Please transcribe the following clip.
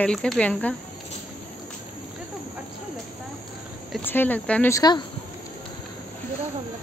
के प्रियंका तो अच्छा लगता है, अच्छा ही लगता है। अनुष्का?